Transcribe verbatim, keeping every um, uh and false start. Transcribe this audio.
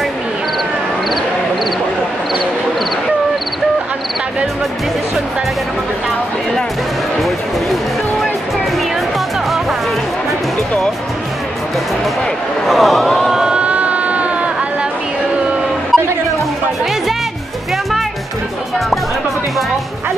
Me. Tutu, ang tagal magdesisyon talaga ng mga tao ngayon. Two words for you. Two words for me. Ang totoo ha. Totoo? Magandang mabait. Oh, I love you. Kuya Zen! Kuya Mark! Ano pa ko?